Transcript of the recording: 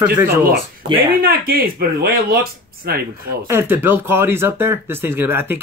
For Just the visuals. look. Yeah. Maybe not games, but the way it looks, it's not even close. And if the build quality's up there, this thing's gonna be. I think.